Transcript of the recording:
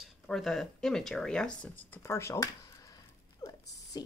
or the image area, since it's a partial. Let's see.